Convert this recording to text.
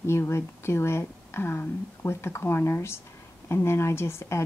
You would do it with the corners, and then I just